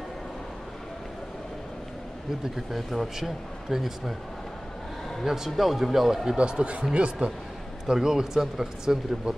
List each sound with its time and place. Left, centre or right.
2.5 s speech: centre
5.2 s speech: centre
6.3 s speech: right
7.8 s speech: centre